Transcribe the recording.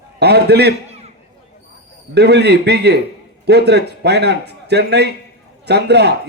R Dilip EE BA Godrej finance Chennai. Chandra.